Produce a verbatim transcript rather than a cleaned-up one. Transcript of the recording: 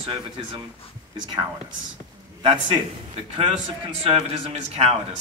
Conservatism is cowardice. That's it. The curse of conservatism is cowardice.